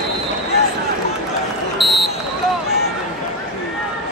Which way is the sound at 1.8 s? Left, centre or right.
Centre.